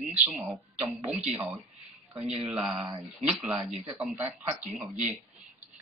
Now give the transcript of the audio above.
Số 1 trong 4 chi hội, coi như là nhất là về cái công tác phát triển hội viên.